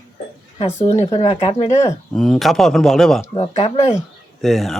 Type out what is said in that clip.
50นี่เพิ่นว่ากลับไม่เด้อ ครับพ่อเพิ่นบอกเลยบ่ บอกกลับเลย เด้